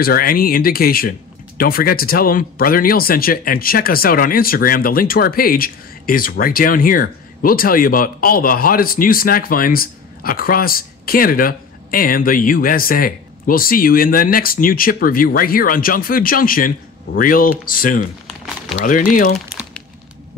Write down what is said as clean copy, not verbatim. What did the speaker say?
Are any indication. Don't forget to tell them Brother Neil sent you and check us out on Instagram. The link to our page is right down here. We'll tell you about all the hottest new snack finds across Canada and the USA. We'll see you in the next new chip review right here on Junk Food Junction real soon. Brother Neil.